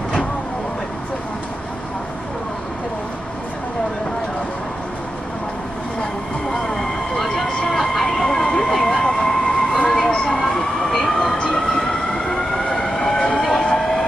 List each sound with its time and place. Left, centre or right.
6.5 s vehicle: centre
8.7 s emergency vehicle: centre
11.3 s train: centre
11.6 s vehicle: centre
13.6 s train: centre